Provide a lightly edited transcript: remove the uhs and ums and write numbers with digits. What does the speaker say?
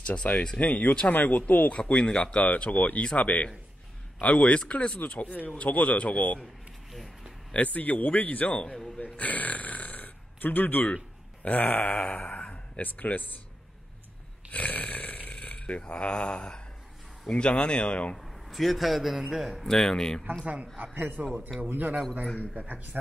진짜 쌓여있어요. 형님, 요 차 말고 또 갖고 있는 게 아까 저거 E400. 아이고, S클래스도 저거죠, 저거. S 이게 500이죠? 네, 500. 둘둘둘. 아, S클래스. 아, 웅장하네요, 형. 뒤에 타야 되는데. 네, 형님. 항상 앞에서 제가 운전하고 다니니까 다 기사.